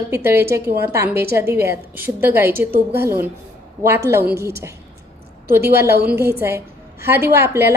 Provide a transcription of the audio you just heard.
पितळेच्या किंवा तांब्याच्या दिव्यात शुद्ध गाईचे तूप घालून वात लावून घ्यायची आहे. तो दिवा लावून घ्यायचा आहे. हा दिवा आपल्याला.